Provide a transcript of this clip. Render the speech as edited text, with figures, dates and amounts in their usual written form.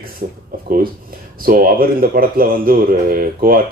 Of course. So அவர் இந்த படத்தில் வந்து ஒரு கோ.